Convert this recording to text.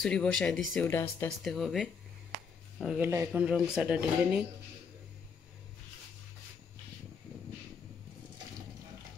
ছুরি বসায় দিচ্ছে, ওটা আস্তে আস্তে হবে। ওগুলো এখন রং সাটা ঢেলে নিই।